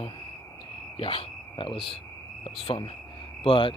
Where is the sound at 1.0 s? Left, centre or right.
Left.